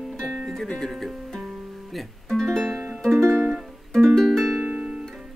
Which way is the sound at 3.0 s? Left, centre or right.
Centre.